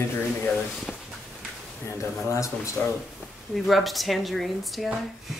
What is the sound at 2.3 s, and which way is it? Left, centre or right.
Speech, left.